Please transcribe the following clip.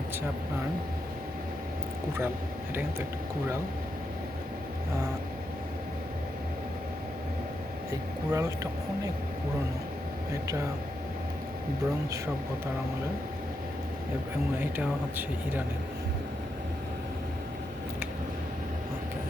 হচ্ছে আপনার কুড়াল, এটা কিন্তু একটা কুড়াল। এই কুড়ালটা অনেক পুরনো, এটা ব্রোঞ্জ সভ্যতার আমলের এবং এটা হচ্ছে ইরানের। ওকে।